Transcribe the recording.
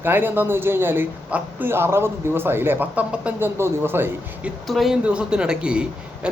കാര്യം എന്താണെന്ന് വെച്ച് കഴിഞ്ഞാൽ 10-60 ദിവസമായി അല്ലേ, 10-55 എന്തോ ദിവസമായി. ഇത്രയും ദിവസത്തിനിടയ്ക്ക്.